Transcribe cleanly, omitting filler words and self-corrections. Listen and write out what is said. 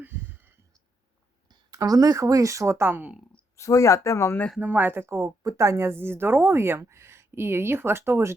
В них вийшло там своя тема, в них немає такого питання зі здоров'ям, і їх влаштовує життя.